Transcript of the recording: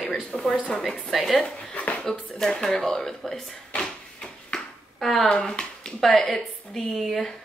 Flavors before, so I'm excited. Oops, they're kind of all over the place. But it's the